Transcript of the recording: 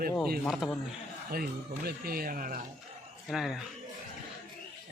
ஓ, மரத்தை பாருங்க. பொம்பளை எப்படி? என்ன?